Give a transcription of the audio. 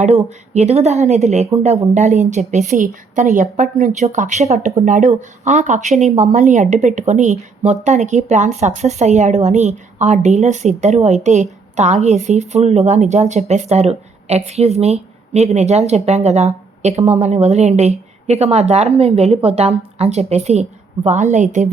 ఎదుగుదల అనేది లేకుండా ఉండాలి అని చెప్పేసి తను ఎప్పటి నుంచో కక్ష కట్టుకున్నాడు. ఆ కక్షని మమ్మల్ని అడ్డు పెట్టుకొని మొత్తానికి ప్లాన్ సక్సెస్ అయ్యాడు అని ఆ డీలర్స్ ఇద్దరు అయితే తాగేసి ఫుల్లుగా నిజాలు చెప్పేస్తారు. ఎక్స్క్యూజ్ మీ, మీకు నిజాలు చెప్పాం కదా, ఇక మమ్మల్ని వదిలేయండి, ఇక మా దారిని మేము వెళ్ళిపోతాం అని చెప్పేసి వాళ్ళైతే.